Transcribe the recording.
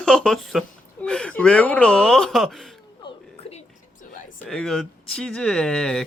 무서웠어. 왜 울어? 크림치즈 맛있어. 이거 치즈에.